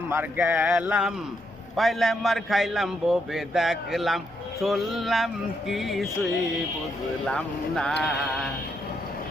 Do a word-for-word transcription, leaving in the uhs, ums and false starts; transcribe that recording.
আর গেলাম, পাইলাম আর খাইলাম, ববে দেখলাম, শুনলাম, কিছুই বুঝলাম না।